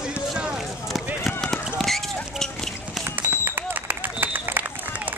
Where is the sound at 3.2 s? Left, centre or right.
Right.